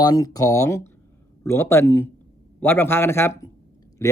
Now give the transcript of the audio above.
ของ หลวงพ่อเปิ่น วัดบางพระกันนะครับ